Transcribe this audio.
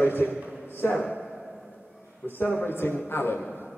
Celebrating Sarah. We're celebrating Alan.